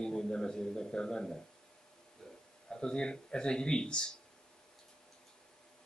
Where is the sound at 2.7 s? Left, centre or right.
Left.